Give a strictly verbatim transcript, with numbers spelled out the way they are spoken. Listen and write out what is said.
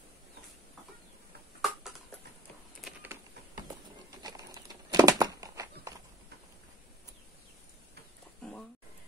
(no speech)